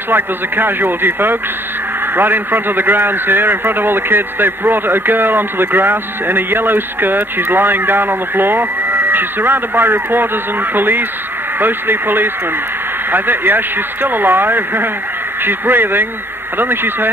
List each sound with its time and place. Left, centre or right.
0.1 s a man's voice: right